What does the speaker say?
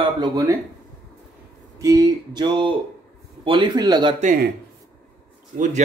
आप लोगों ने कि जो पॉलीफिल लगाते हैं वो।